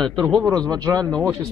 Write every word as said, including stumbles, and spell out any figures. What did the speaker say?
Торгово-розважально-офісної.